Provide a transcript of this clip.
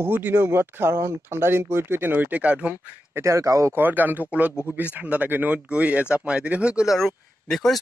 বহুত দিনৰ মূৰত, কাৰণ ঠাণ্ডা দিন পৰিলতো, এতিয়া নৈতে গা ধুম। এতিয়া আৰু গাঁৱৰ ঘৰত গা নুধো, কূলত বহুত বেছি ঠাণ্ডা লাগে। নৈত গৈ এজাপ মাৰি দিলে হৈ গ'ল আৰু। দেখুৱাইছো।